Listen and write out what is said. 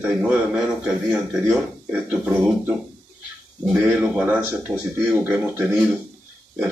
Menos que el día anterior. Esto es producto de los balances positivos que hemos tenido.